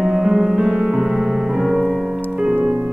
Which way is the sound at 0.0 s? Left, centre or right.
Centre.